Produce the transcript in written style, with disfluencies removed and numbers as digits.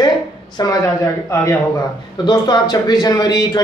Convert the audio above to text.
समझ आ गया होगा। तो दोस्तों आप 26 जनवरी।